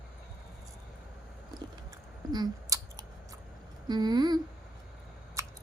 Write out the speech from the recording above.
อืม